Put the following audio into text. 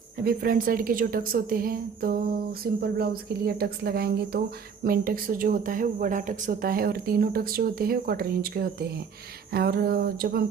अभी front side के जो टक्स होते हैं तो सिंपल ब्लाउज़ के लिए टक्स लगाएंगे तो मेन टक्स जो होता है वो बड़ा टक्स होता है और तीनों टक्स जो होते हैं वो 1/4 इंच के होते हैं। और जब हम